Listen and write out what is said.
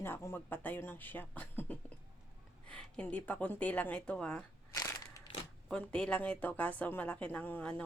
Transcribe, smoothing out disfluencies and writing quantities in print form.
Na ako magpatayo ng shop. Hindi pa, konti lang ito ah. Konti lang ito kaso malaki ng ano.